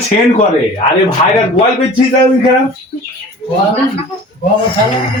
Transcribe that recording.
Send করে। আরে ভাইরা গোয়াল করছিস কেন?